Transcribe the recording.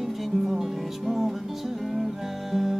Waiting for this moment to arrive.